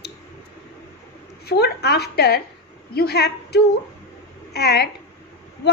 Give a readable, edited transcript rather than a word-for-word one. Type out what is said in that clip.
For after, you have to add